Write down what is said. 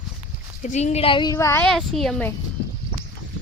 રીંગણા વીણવા આવ્યા છીએ અમે.